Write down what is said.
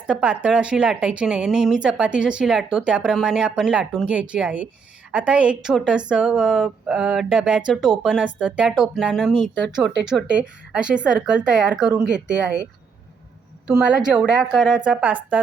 जास्त पातळ अशी लाटायची नाही, नेहमी चपाती जशी लाटतो त्याप्रमाणे आपण लाटून घ्यायची आहे. आता एक छोटंसं डब्याचं टोपण असतं, त्या टोपणानं मी इथं छोटे छोटे असे सर्कल तयार करून घेते आहे. तुम्हाला जेवढ्या आकाराचा पास्ता.